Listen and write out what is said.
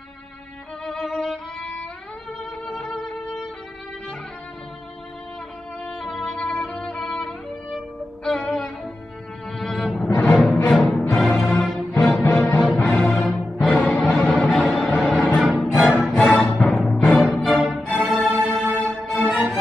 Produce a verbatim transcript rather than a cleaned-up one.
(no speech)